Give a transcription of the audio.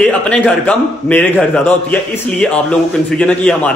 ये अपने घर कम मेरे घर ज्यादा होती है, इसलिए आप लोगों को कंफ्यूजन है कि ये हमारे।